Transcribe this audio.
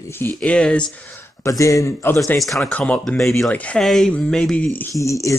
he is. But then other things kind of come up that maybe like, hey, maybe he